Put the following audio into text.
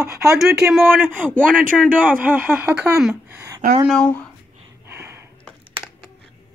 How do it came on when I turned off? How come? I don't know.